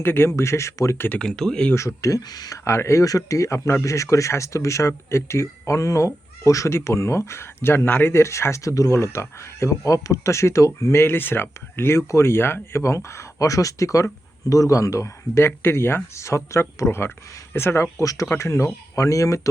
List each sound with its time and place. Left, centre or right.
0.0 s speech: left
0.3 s speech: left
1.2 s speech: centre
2.0 s speech: left
2.6 s speech: left
11.0 s speech: left
11.9 s speech: left
16.1 s speech: left
17.9 s speech: left